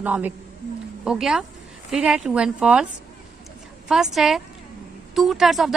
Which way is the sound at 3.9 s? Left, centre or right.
Centre.